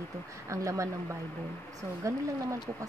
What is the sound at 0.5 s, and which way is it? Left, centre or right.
Speech, right.